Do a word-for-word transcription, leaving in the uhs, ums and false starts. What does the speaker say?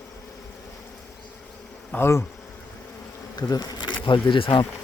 아유, 그래도 벌들이 사.